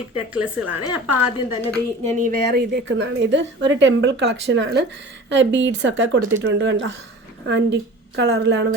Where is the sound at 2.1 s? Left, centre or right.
Right.